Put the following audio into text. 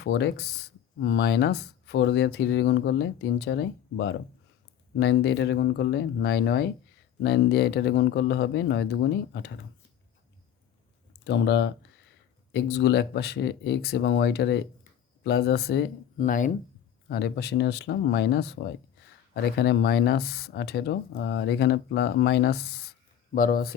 4x minus 4 দিয়ে 3 গুণ করলে 3 4 12, 9 দিয়ে এটারে গুণ করলে 9y, 9 দিয়ে এটারে গুণ করলে হবে 9 দুগুণই 18। তো আমরা এক্সগুলো এক পাশে, এক্স এবং ওয়াইটারে প্লাস আছে 9, আর এ পাশে নিয়ে আসলাম মাইনাস ওয়াই, আর এখানে মাইনাস 18, আর এখানে মাইনাস 12 আছে।